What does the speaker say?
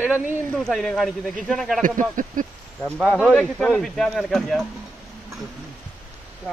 എടാ, നീ എന്തോ സൈലെ കാണിക്കുന്നത്? കിച്ചണെ കിടക്കുമ്പോ കിച്ചണെ പിറ്റാന്ന് നിനക്കറിയാം.